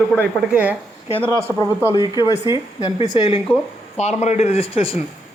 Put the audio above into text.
కూడా ఇప్పటికే కేంద్ర రాష్ట్ర ప్రభుత్వాలు eKYC, NPCI link, farmer ID registration.